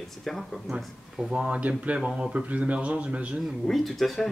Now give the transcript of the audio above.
Etc., quoi. Ouais. Pour voir un gameplay vraiment un peu plus émergent, j'imagine. Oui, tout à fait.